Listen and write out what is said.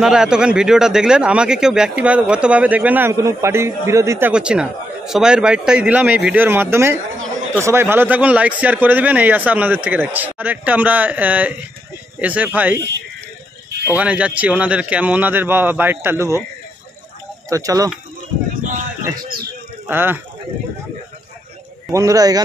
আপনারা এতক্ষণ ভিডিওটা দেখলেন, আমাকে কেউ ব্যক্তিগতভাবে দেখবেন না, আমি কোনো পার্টি বিরোধিতা করছি না, সবাইয়ের বাইকটাই দিলাম এই ভিডিওর মাধ্যমে। তো সবাই ভালো থাকুন, লাইক শেয়ার করে দেবেন, এই আশা আপনাদের থেকে রাখছি। আর একটা আমরা এসএফআই ওখানে যাচ্ছি, ওনাদের ক্যাম্প, ওনাদের বাইকটা নেবো। তো চলো। হ্যাঁ বন্ধুরা, এখানে।